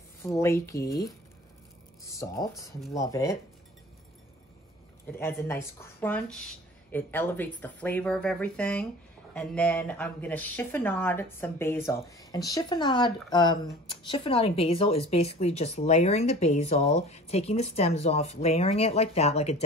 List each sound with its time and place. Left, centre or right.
0.2 s speech: centre
2.0 s speech: centre
5.1 s speech: centre